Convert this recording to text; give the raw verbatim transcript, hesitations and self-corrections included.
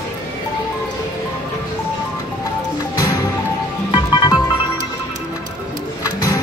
(no speech)